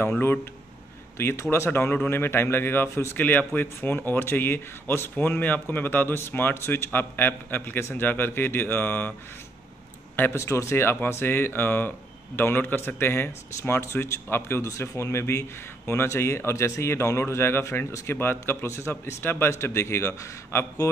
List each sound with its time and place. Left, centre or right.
1.1 s speech: left
10.3 s speech: left